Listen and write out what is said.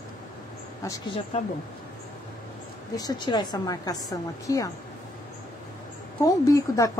Acho que já tá bom. Deixa eu tirar essa marcação aqui, ó. Com o bico da